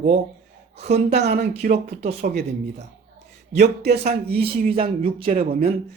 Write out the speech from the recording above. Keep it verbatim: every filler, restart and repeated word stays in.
헌당하는 기록부터 소개됩니다. 역대상 이십이 장 육 절에 보면.